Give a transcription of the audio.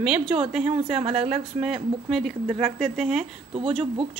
Map जो होते हैं उसे हम अलग अलग उसमें बुक में रख देते हैं, तो वो जो बुक।